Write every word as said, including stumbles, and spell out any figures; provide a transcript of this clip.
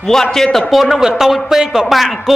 វត្តចេតពុនហ្នឹងវាតូចពេក ពិបាកអង្គុយ។